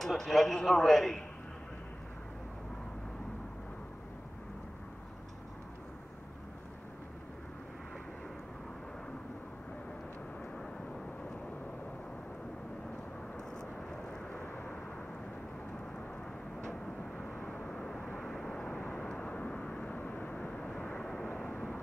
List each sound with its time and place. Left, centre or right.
0.0 s a man's voice: centre
13.4 s vehicle: centre
14.3 s vehicle: left
16.6 s vehicle: centre
17.6 s vehicle: centre